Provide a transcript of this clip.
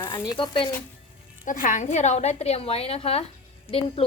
อันนี้ก็เป็น กระถางที่เราได้เตรียมไว้นะคะ ดินปลูก